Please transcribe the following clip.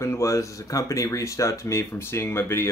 Was a company reached out to me from seeing my video.